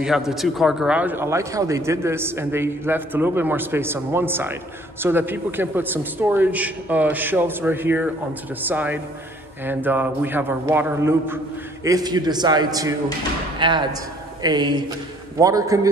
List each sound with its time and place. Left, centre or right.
0.0 s a man's voice: centre